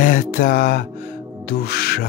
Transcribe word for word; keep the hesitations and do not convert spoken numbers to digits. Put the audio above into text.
Это душа.